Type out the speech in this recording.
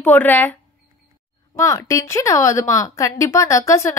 போடுற? மா டென்ஷன் ஆகாதுமா, கண்டிப்பா அந்த அக்கா சொன்ன.